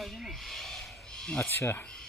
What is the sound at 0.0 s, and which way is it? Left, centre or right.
Snake, centre.